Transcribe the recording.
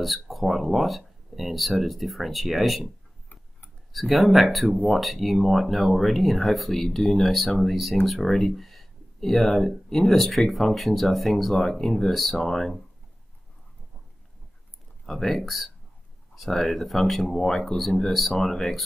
Quite a lot, and so does differentiation. So going back to what you might know already, and hopefully you do know some of these things already, yeah, inverse trig functions are things like inverse sine of x. So the function y equals inverse sine of x.